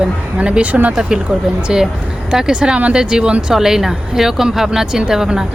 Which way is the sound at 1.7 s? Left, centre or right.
Centre.